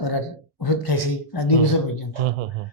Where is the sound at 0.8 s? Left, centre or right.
Left.